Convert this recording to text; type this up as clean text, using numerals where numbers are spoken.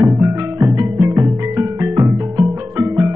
(no speech)